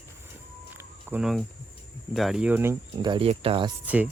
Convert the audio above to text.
কোনো গাড়িও নেই, গাড়ি একটা আসছে।